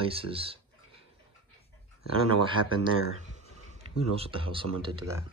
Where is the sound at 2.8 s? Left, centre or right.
Right.